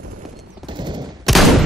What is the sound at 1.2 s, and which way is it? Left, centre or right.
Fusillade, centre.